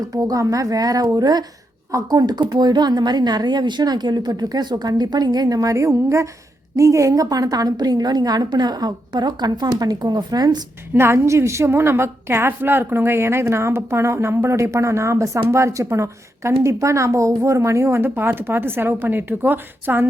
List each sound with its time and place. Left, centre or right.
0.1 s speech: right
1.1 s a woman's voice: right
1.9 s a woman's voice: right
10.9 s a woman's voice: right